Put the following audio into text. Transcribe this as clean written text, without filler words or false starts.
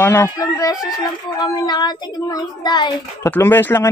Ano? Tatlong beses lang po kami nakatikim ng isda eh. Tatlong beses lang.